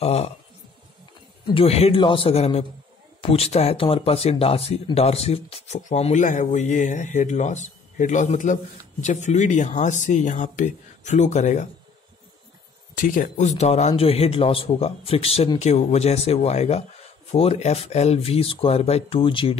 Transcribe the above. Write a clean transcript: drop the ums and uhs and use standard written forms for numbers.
जो head loss अगर हमें पूछता है तो हमारे पास ये डार्सी फॉर्मूला है, वो ये है head loss. Head loss मतलब जब फ्लूइड यहाँ से यहाँ पे फ्लो करेगा, ठीक है, उस दौरान जो हेड लॉस होगा फ्रिक्शन के वजह से वो आएगा 4FLV square by 2GD।